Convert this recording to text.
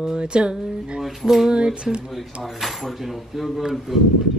Time, I'm really tired. Point don't feel good.